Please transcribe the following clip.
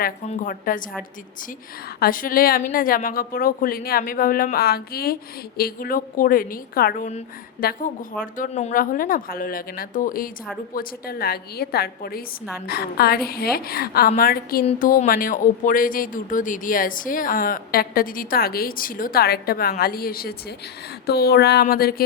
এখন ঘরটা ঝাড় দিচ্ছি। আসলে আমি না জামা কাপড়ও খুলিনি, আমি ভাবলাম আগে এগুলো করে নিই, কারণ দেখো ঘর দোর নোংরা হলে না ভালো লাগে না। তো এই ঝাড়ু পোছাটা লাগিয়ে তারপরেই স্নান করব। আর হ্যাঁ, আমার কিন্তু মানে ওপরে যেই দুটো দিদি আছে, একটা দিদি তো আগেই ছিল, তার একটা বাঙালি এসেছে, তো ওরা আমাদেরকে।